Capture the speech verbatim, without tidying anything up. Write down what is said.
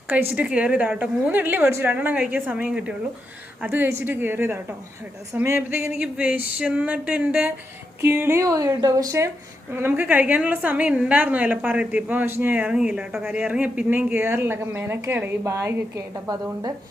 കഴിച്ചിട്ട് കയറിയതാട്ടോ. മൂന്ന് ഇഡ്ഡലി മേടിച്ചു, രണ്ടെണ്ണം കഴിക്കാൻ സമയം കിട്ടിയുള്ളൂ. അത് കഴിച്ചിട്ട് കയറിയതാട്ടോ കേട്ടോ. സമയമായപ്പോഴത്തേക്ക് എനിക്ക് വിശന്നിട്ട് എന്റെ കിളി പോയി കേട്ടോ. പക്ഷേ നമുക്ക് കഴിക്കാനുള്ള സമയം ഉണ്ടായിരുന്നു ഏലപ്പാറ എത്തിയപ്പോൾ. പക്ഷെ ഞാൻ ഇറങ്ങിയില്ല കേട്ടോ. കാര്യം ഇറങ്ങിയ പിന്നെയും കയറിലൊക്കെ മെനക്കേടെ ഈ ബാഗൊക്കെ ആയിട്ട്. അപ്പോൾ അതുകൊണ്ട്.